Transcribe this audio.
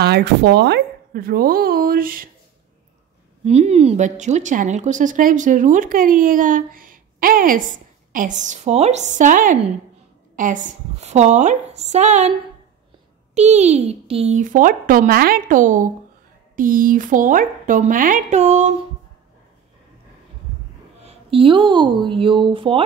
R for rose. बच्चों channel को subscribe ज़रूर करिएगा। S, S for sun, S for sun. T, T for tomato, T for tomato. U, U for